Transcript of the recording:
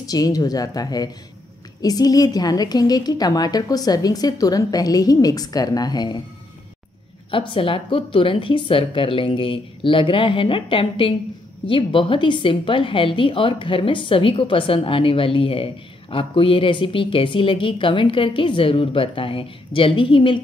Change हो जाता है। इसीलिए ध्यान रखेंगे कि टमाटर को सर्विंग से तुरंत पहले ही मिक्स करना है। अब सलाद को तुरंत ही सर्व कर लेंगे। लग रहा है ना टेम्पटिंग? ये बहुत ही सिंपल, हेल्दी और घर में सभी को पसंद आने वाली है। आपको ये रेसिपी कैसी लगी कमेंट करके ज़रूर बताएं। जल्दी ही मिलते।